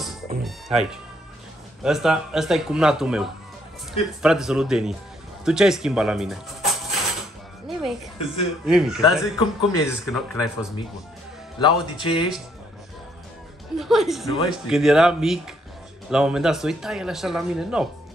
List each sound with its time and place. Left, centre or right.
0.4 s speech: centre
7.6 s music: centre
8.6 s speech: centre
9.2 s a man's voice: centre
10.0 s speech: centre
11.6 s a man's voice: centre
13.7 s speech: centre